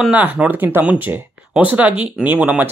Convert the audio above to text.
ನೋಡೋದಕ್ಕಿಂತ ಮುಂಚೆ ಹೊಸದಾಗಿ ನೀವು ನಮ್ಮ